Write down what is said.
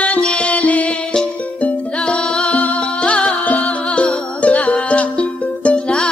ငယ်လေးလောကလာ။